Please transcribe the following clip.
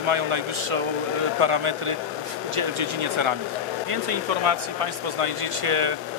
Mają najwyższe parametry w dziedzinie ceramiki. Więcej informacji Państwo znajdziecie